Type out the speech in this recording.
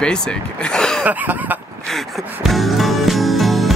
Basic.